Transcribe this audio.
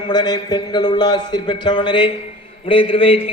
உடனே பெண்கள் உள்ளாசீர் பெற்றவனரே, உடைய திருவயிற்றின்.